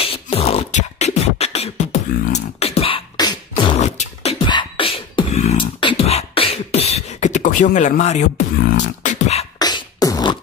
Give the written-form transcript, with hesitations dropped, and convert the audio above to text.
Que te cogió en el armario.